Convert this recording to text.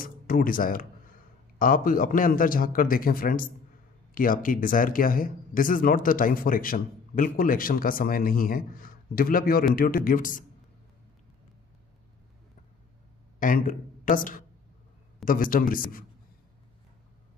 True desire. आप अपने अंदर झांक कर देखें फ्रेंड्स कि आपकी डिज़ायर क्या है। This is not the time for action, बिल्कुल एक्शन का समय नहीं है। Develop your intuitive gifts and trust the wisdom receive.